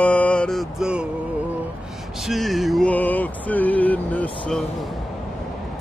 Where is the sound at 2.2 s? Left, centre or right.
Centre.